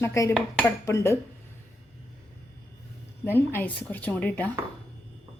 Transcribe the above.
അതിൽ പടുപ്പുണ്ട്. Then ice കുറച്ചും കൂടി ഇട്ടാം.